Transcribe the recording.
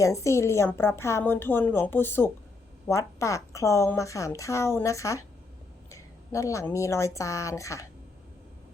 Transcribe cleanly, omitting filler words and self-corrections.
ยญสี่เหลี่ยมประภามณฑลหลวงปู่สุข วัดปากคลองมะขามเท่านะคะ ด้านหลังมีรอยจานค่ะ